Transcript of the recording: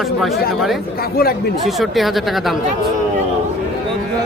বয়স হতে পারে। 66,000 টাকা দাম চাচ্ছে।